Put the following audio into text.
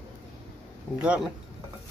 You got me?